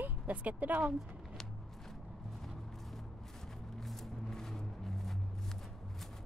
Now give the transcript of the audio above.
Let's get the dog.